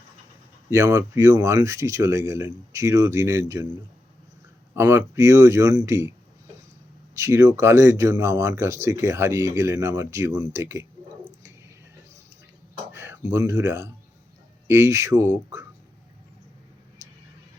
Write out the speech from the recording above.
যে আমার প্রিয় মানুষটি চলে গেলেন চিরদিনের জন্য, আমার প্রিয়জনটি চিরকালের জন্য আমার কাছ থেকে হারিয়ে গেলেন আমার জীবন থেকে। বন্ধুরা, এই শোক।